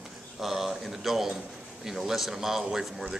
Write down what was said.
In the dome, you know, less than a mile away from where they're